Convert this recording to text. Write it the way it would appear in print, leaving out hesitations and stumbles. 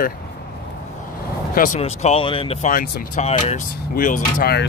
Customers calling in to find some tires, wheels and tires.